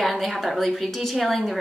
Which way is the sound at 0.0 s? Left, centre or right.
Centre.